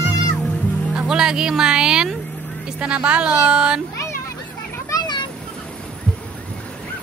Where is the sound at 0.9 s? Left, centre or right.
Centre.